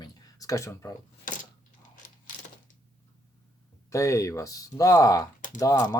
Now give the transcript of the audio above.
Скажіть вам правду. Тейвас. Да,